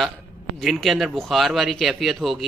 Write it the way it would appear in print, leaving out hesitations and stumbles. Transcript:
जिनके अंदर बुखार वाली कैफियत होगी।